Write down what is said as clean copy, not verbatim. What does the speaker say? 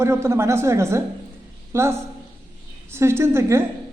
পরিবর্তনে মাইনাস হয়ে গেছে, প্লাস 16 থেকে।